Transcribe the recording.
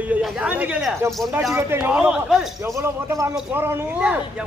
ஏன்னு கேளு. என் பொண்டாட்டி கிட்ட எவ்வளவு உத வாங்க போறானோ.